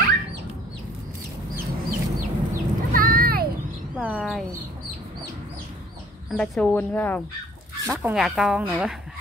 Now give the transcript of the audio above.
Bye. Bye. Anh ba Xuân phải không? Bắt con gà con nữa.